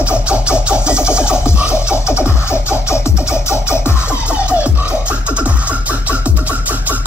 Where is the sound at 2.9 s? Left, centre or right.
Left.